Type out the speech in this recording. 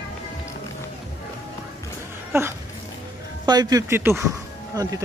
5:52. Andito.